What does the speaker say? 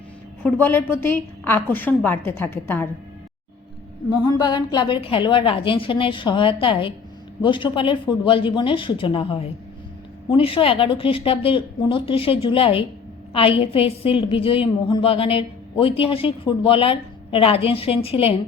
ফুটবলের প্রতি আকর্ষণ বাড়তে থাকে তার। মোহনবাগান ক্লাবের খেলোয়াড় রাজেন সেনের সহায়তায় গোষ্ঠপালের ফুটবল জীবনের সূচনা হয়। 1911 খ্রিস্টাব্দের 29শে জুলাই আইএফএ শিল্ড বিজয়ী মোহনবাগানের ঐতিহাসিক ফুটবলার রাজেন সেন ছিলেন।